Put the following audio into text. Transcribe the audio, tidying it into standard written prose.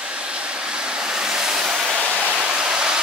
(no speech)